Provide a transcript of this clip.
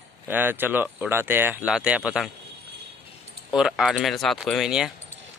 चलो उड़ाते हैं, लाते हैं पतंग। और आज मेरे साथ कोई भी नहीं है।